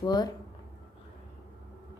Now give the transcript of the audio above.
What?